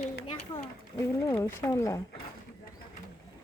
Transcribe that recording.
দেখো। এগুলো শ্যাওলা।